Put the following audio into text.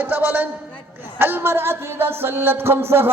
কয়টা বলেন? আল মারআতু ইযা সাল্লাত খামসাহা।